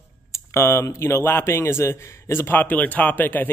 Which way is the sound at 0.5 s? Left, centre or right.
Left.